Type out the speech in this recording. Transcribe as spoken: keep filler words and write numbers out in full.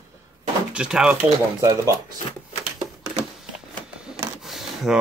Just have a fold on the side of the box.